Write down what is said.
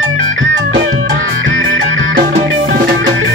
(no speech)